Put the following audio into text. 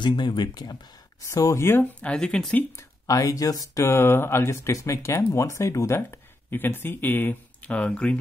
Using my webcam. So here, as you can see, I'll just test my cam. Once I do that, you can see a green